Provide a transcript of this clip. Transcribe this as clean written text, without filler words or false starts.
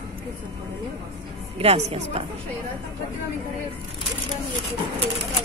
Gracias, Padre.